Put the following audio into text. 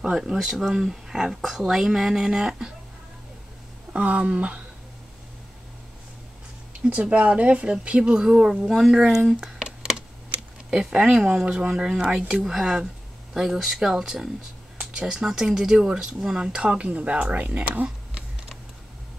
But most of them have Clayman in it. That's about it for the people who are wondering. If anyone was wondering, I do have Lego skeletons, which has nothing to do with what I'm talking about right now.